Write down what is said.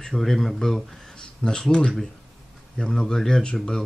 Все время был на службе. Я много лет же был.